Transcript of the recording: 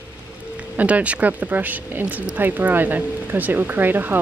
And don't scrub the brush into the paper either, because it will create a hole.